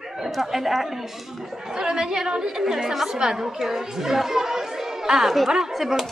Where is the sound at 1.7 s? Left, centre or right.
Right.